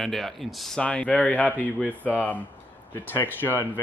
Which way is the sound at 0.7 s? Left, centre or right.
Centre.